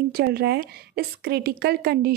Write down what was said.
चल रहा है। इस क्रिटिकल कंडीशन।